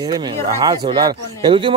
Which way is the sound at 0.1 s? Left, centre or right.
Centre.